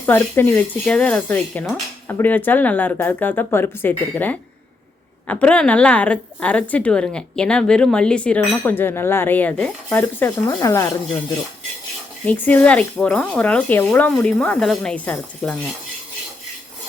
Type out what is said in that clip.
பருப்பு தண்ணி வச்சுட்டே தான் ரசம் வைக்கணும். அப்படி வச்சாலும் நல்லாயிருக்கும். அதுக்காக தான் பருப்பு சேர்த்துருக்குறேன். அப்புறம் நல்லா அரைச்சிட்டு வருங்க. ஏன்னா வெறும் மல்லி சீரகம்னா கொஞ்சம் நல்லா அரையாது. பருப்பு சேர்த்தும் போது நல்லா அரைஞ்சி வந்துடும். மிக்சியில் தான் அரைக்க போகிறோம். ஓரளவுக்கு எவ்வளோ முடியுமோ அந்தளவுக்கு நைஸாக அரைச்சிக்கலாங்க.